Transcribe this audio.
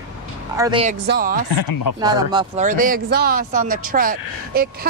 Or the exhaust, muffler. Not a muffler, the exhaust on the truck. It